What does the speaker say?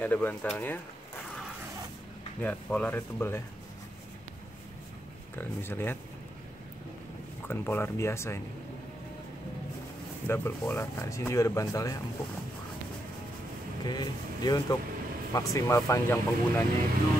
Ada bantalnya. Lihat, polar itu tebel ya. Kalian bisa lihat, bukan polar biasa ini, double polar. Nah, di sini juga ada bantalnya empuk. Oke, dia untuk maksimal panjang penggunanya itu